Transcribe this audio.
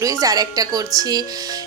আর একটা করছি।